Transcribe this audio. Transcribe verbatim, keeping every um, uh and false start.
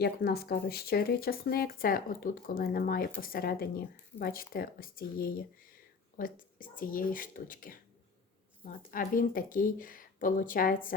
Як в нас кажуть, щирий часник, це отут, коли немає посередині, бачите, ось цієї, ось цієї штучки. От. А він такий, виходить,